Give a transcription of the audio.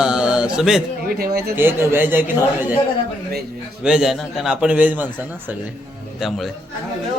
Sumit, cake veg आहे की non veg आहे? व्हेज आहे ना, कारण आपण व्हेज माणसं ना सगळे, त्यामुळे.